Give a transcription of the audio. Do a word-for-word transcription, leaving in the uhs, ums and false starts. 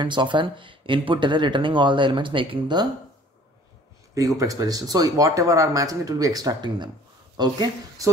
Of an input array, returning all the elements making the regroup expression. So whatever are matching, it will be extracting them. Okay, so.